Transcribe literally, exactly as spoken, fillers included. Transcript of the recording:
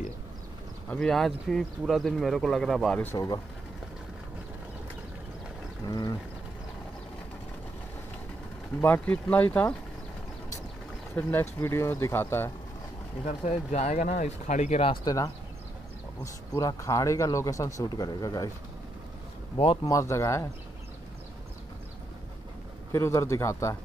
अभी आज भी पूरा दिन मेरे को लग रहा है बारिश होगा। बाकी इतना ही था, फिर नेक्स्ट वीडियो में दिखाता है। इधर से जाएगा ना इस खाड़ी के रास्ते ना, उस पूरा खाड़ी का लोकेशन शूट करेगा गाइस, बहुत मस्त जगह है। फिर उधर दिखाता है।